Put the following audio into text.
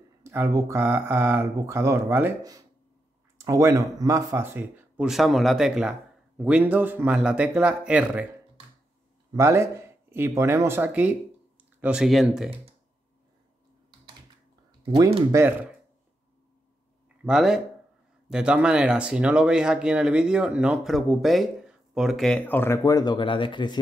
Al buscador, ¿vale? O bueno, más fácil, pulsamos la tecla Windows más la tecla R, ¿vale? Y ponemos aquí lo siguiente, WinVer, ¿vale? De todas maneras, si no lo veis aquí en el vídeo, no os preocupéis, porque os recuerdo que la descripción